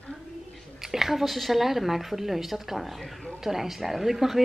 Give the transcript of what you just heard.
Ik ga vast een salade maken voor de lunch. Dat kan wel. Tonijnsalade. Want ik mag weer.